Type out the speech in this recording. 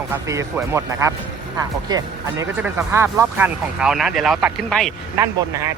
ของคาซีสวยหมดนะครับอ่ะโอเค อันนี้ก็จะเป็นสภาพรอบคันของเขานะ เดี๋ยวเราตัดขึ้นไปด้านบนนะฮะ